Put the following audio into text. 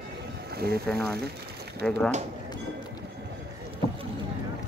ये देख सकते हो मालिक बैकग्राउंड।